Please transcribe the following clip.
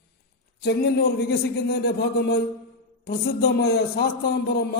ചെങ്ങന്നൂർ വികസിക്കുന്നതിന്റെ ഭാഗമായി പ്രസിദ്ധമായ ശാസ്താംപുറം.